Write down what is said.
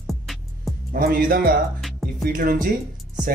మనం ఈ విధంగా ఈ ఫీట్ల నుంచి.